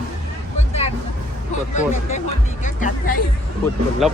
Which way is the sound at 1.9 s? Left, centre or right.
Left.